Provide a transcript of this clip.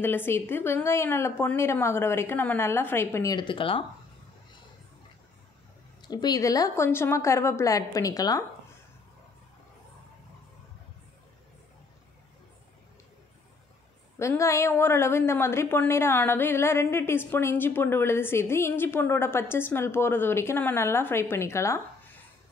இதில் சேர்த்து வெங்காயம் நல்லா பொன்னிறமாகிற வரைக்கும் நம்ம நல்லா ஃப்ரை பண்ணி எடுத்துக்கலாம். இப்போ இதில் கொஞ்சமாக கருவேப்பிலை ஆட் பண்ணிக்கலாம். வெங்காயம் ஓரளவு இந்த மாதிரி பொன்னிறம் ஆனதும் இதில் 2 டீஸ்பூன் இஞ்சி பூண்டு விழுது சேர்த்து இஞ்சி பூண்டோட பச்சை ஸ்மெல் போகிறது வரைக்கும் நம்ம நல்லா ஃப்ரை பண்ணிக்கலாம்.